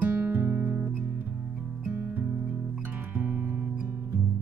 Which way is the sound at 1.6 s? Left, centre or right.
Right.